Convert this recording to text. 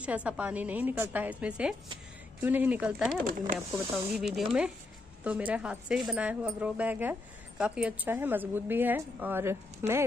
ऐसा पानी नहीं निकलता है इसमें से। क्यों नहीं निकलता है वो भी मैं आपको बताऊंगी वीडियो में। तो मेरे हाथ से ही बनाया हुआ ग्रो बैग है, काफ़ी अच्छा है, मजबूत भी है। और मैं